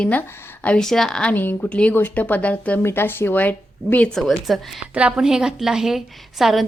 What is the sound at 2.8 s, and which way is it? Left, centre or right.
A woman's voice, left.